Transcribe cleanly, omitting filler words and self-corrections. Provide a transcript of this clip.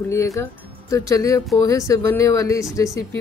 भूलिएगा। तो चलिए पोहे से बनने वाली इस रेसिपी।